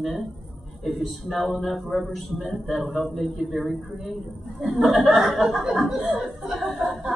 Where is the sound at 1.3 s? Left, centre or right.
Centre.